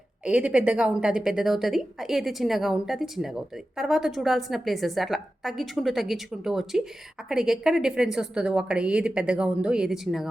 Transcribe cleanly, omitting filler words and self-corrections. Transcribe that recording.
ఏది పెద్దగా ఉంటే అది పెద్దదవుతుంది, ఏది చిన్నగా ఉంటే అది చిన్నగా అవుతుంది. తర్వాత చూడాల్సిన ప్లేసెస్ అట్లా తగ్గించుకుంటూ తగ్గించుకుంటూ వచ్చి అక్కడికి ఎక్కడ డిఫరెన్స్ వస్తుందో, అక్కడ ఏది పెద్దగా ఉందో ఏది చిన్నగా.